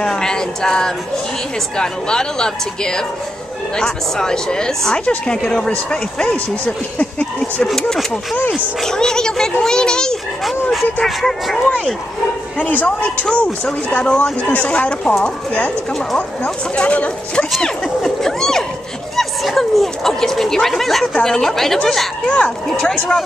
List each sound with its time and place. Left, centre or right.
0.0 s a sound: centre
1.8 s a woman's voice: centre
7.6 s a woman's voice: centre
10.4 s speech: centre
12.5 s speech: left
16.2 s speech: left
17.6 s a woman's voice: centre
22.2 s a woman's voice: left